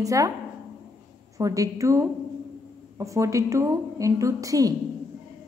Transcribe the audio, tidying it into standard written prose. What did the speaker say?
42 और 42 इंटू 3।